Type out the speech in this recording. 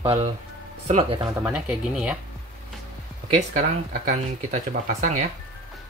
Slot ya teman-teman ya, kayak gini ya. Oke, sekarang akan kita coba pasang ya.